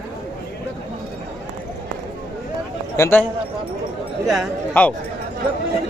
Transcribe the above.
ఎంత? అవు.